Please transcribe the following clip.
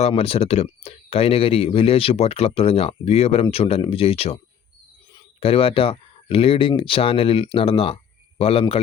മത്സരത്തിലും Kainakari village boat club തുഴഞ്ഞ Veeyapuram ചുണ്ടൻ വിജയിച്ചു. Karuvatta leading ചാനലിൽ നടന്ന വള്ളംകളി.